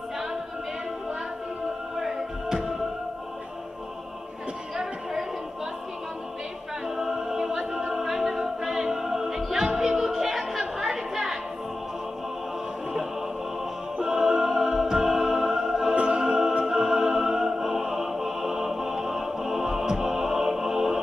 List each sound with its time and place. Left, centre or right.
2.0 s music: centre
7.0 s a capella: centre
9.8 s music: centre
14.0 s music: centre
15.9 s music: right
16.6 s music: centre